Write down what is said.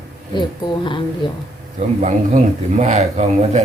เลขปูหางเดียว สมหวังคงสิมาของว่า